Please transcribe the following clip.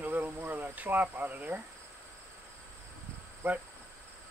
A little more of that slop out of there. But